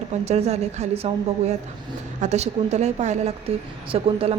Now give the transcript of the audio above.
Puncture झाले, खाली जाऊन बघूयात. आता शकुंतलाही पाहायला लागते. शकुंतला.